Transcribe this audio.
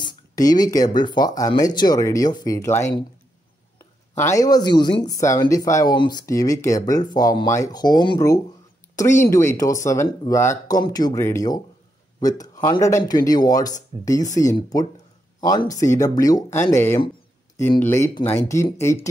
TV cable for amateur radio feedline. I was using 75 ohms TV cable for my homebrew 3x807 vacuum tube radio with 120 watts DC input on CW and AM in late 1980.